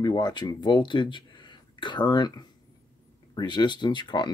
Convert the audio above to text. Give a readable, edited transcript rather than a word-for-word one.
Be watching voltage, current, resistance,